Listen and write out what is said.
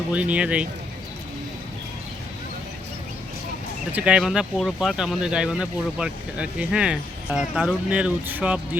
বলি নিয়ে যাই। এটা হচ্ছে গাইবান্ধা পৌর পার্ক, আমাদের গাইবান্ধা পৌর পার্ক আর কি। হ্যাঁ, তারুণ্যের উৎসব।